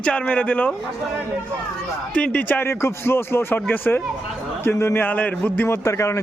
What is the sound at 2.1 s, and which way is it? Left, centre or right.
Speech, centre.